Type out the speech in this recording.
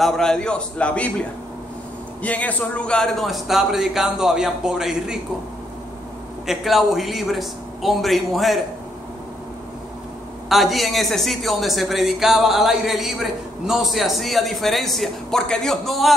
Palabra de Dios, la Biblia. Y en esos lugares donde se estaba predicando habían pobres y ricos, esclavos y libres, hombres y mujeres. Allí en ese sitio donde se predicaba al aire libre no se hacía diferencia, porque Dios no